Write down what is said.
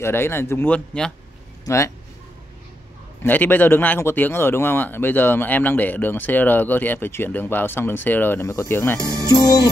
Ở đấy là dùng luôn nhá. Đấy. Đấy thì bây giờ đường này không có tiếng rồi đúng không ạ? Bây giờ mà em đang để đường CR cơ thì em phải chuyển đường vào sang đường CR để mới có tiếng này. Chuông.